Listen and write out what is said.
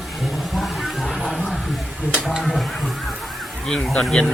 ยิ่งตอนเย็น